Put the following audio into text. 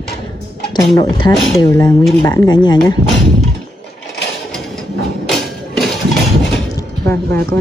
Trong nội thất đều là nguyên bản cả nhà nhé. Vâng, và con.